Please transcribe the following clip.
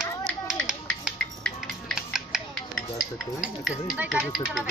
Dar să te uiți, dacă vrei să te duci să te.